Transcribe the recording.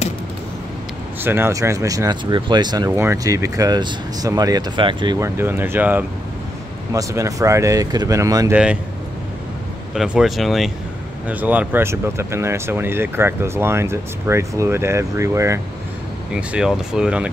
So now the transmission has to be replaced under warranty because somebody at the factory weren't doing their job. Must have been a Friday, it could have been a Monday. But unfortunately, there's a lot of pressure built up in there, so when he did crack those lines, it sprayed fluid everywhere. You can see all the fluid on the